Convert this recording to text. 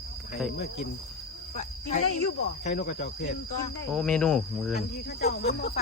ให้เมื่อกิน กินได้อยู่บ่ ไข่นกกระจอกเทศ โอ้เมนูมื้ออื่น ที่เขาเจ้ามันบ่